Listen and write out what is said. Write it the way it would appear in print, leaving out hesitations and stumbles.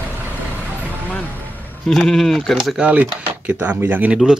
Teman-teman. Keren sekali. Kita ambil yang ini dulu.